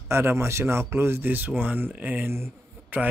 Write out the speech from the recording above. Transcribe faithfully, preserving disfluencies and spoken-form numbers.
other machine. I'll close this one and try.